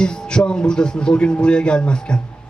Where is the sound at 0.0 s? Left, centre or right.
Centre.